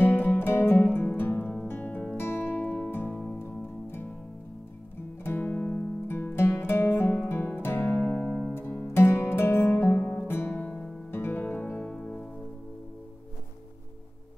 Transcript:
(no speech)